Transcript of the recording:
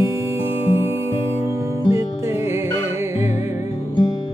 It there.